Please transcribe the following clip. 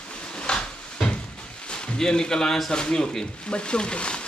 ये निकल आए सर्दियों के बच्चों के।